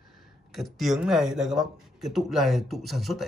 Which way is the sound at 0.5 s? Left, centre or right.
Centre.